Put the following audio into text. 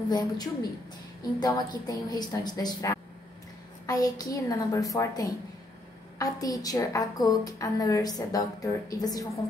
O verbo to be. Então, aqui tem o restante das frases. Aí, aqui na number 4 tem a teacher, a cook, a nurse, a doctor. E vocês vão